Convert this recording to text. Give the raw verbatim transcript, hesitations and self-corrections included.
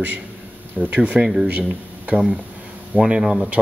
Or two fingers and come one in on the top.